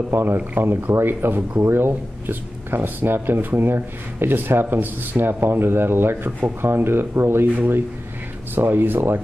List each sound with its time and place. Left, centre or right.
0.1 s speech: right
8.5 s speech: right